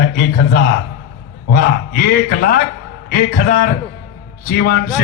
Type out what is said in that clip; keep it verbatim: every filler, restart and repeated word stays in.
एक हजार. वा, एक लाख एक हजार. जीवन.